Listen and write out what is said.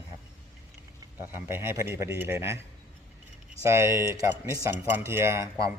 ครับ เราทำไปให้พอดีพอดีเลยนะ ใส่กับนิสสันฟรอนเทียความ